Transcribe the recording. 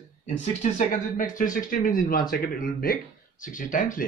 In 60 seconds it makes 360, means in 1 second it will make 60 times less.